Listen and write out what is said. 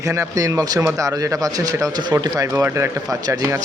এখানে আপনি ইনবক্সের মধ্যে আরও যেটা পাচ্ছেন সেটা হচ্ছে 45 ওয়াটের একটা ফাস্ট চার্জিং আছে।